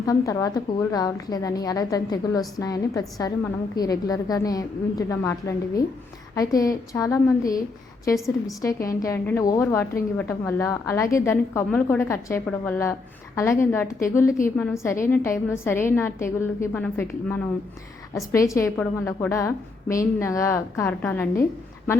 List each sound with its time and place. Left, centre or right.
0.0 s a woman's voice: centre